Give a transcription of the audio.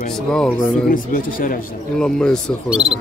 47. بالنسبة شارع جديد. اللهم يسر خويا.